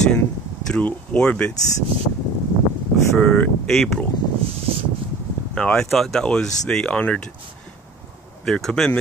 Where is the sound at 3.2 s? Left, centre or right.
Centre.